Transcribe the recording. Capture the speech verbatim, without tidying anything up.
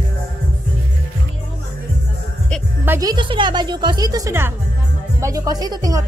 Eh, baju itu sudah, baju kaos itu sudah. Baju kaos itu tinggal.